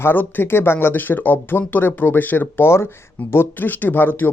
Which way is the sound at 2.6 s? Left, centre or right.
Left.